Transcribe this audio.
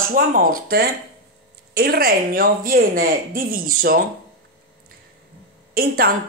Sua morte il regno viene diviso in